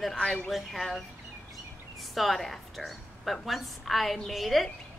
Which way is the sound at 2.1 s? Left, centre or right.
Centre.